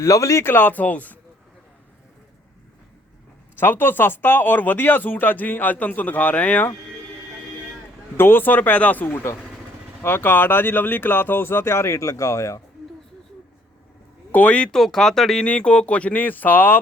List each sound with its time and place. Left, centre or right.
0.0 s speech: left
0.4 s speech: left
3.6 s speech: left
8.1 s speech: left
14.3 s speech: centre
15.4 s speech: centre